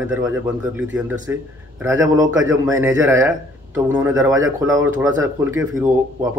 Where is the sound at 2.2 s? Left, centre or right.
Right.